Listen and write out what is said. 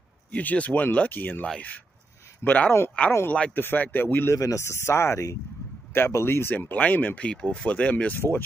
You just wasn't lucky in life. But I don't like the fact that we live in a society that believes in blaming people for their misfortune.